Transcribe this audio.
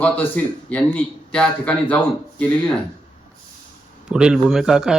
तहसील यांनी त्या ठिकाणी जाऊन केलेली नाही. पुढील भूमिका काय?